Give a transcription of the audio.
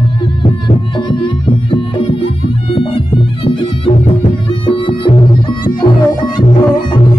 (no speech)